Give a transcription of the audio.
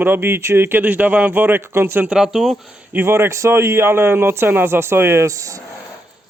Robić. Kiedyś dawałem worek koncentratu i worek soi, ale no cena za soję jest.